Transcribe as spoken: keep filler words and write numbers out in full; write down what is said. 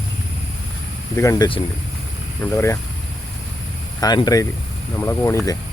ഇത് കണ്ടു വെച്ചിട്ടുണ്ട്. എന്താ പറയുക, ഹാൻഡ് റെയിൽ. നമ്മളെ കോണിയില്ലേ.